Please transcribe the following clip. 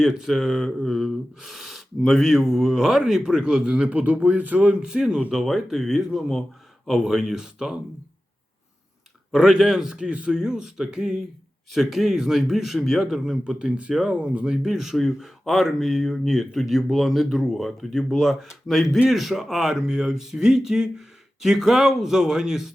Навів гарні приклади, не подобаються вам ці, ну давайте візьмемо Афганістан. Радянський Союз такий сякий, з найбільшим ядерним потенціалом, з найбільшою армією. Ні, тоді була не друга, тоді була найбільша армія в світі, тікав з Афганістану.